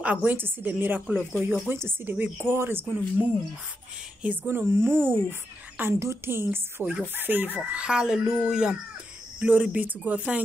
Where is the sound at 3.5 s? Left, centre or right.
Centre.